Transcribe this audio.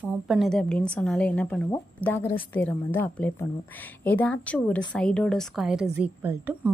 Form பண்ணுது அப்படின்னு சொன்னாலே என்ன பண்ணுவோம்? பிதாகரஸ் தியரம் வந்து அப்ளை பண்ணுவோம். ஏதாச்சும் ஒரு சைடோட square is equal to